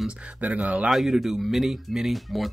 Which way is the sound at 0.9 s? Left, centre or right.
Centre.